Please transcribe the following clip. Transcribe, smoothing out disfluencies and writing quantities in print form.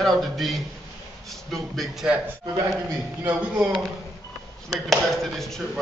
Shout out to D, Snoop, Big Tats. But back to me. You know, we gonna make the best of this trip.